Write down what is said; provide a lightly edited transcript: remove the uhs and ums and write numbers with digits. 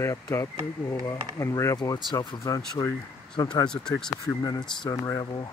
Wrapped up, it will unravel itself eventually. Sometimes it takes a few minutes to unravel.